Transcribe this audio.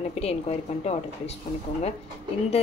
அனுப்பிட்டு என்கொயரி பண்ணிட்டு order place பண்ணிக்கோங்க. இந்த.